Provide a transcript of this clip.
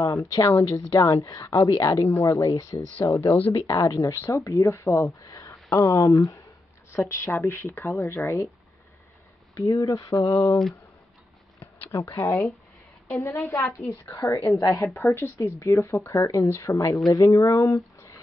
challenge is done, I'll be adding more laces. So those will be added, and they're so beautiful. Such shabby chic colors, right? Beautiful. Okay. And then I got these curtains. I had purchased these beautiful curtains for my living room.